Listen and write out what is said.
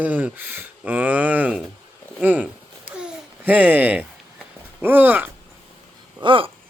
He.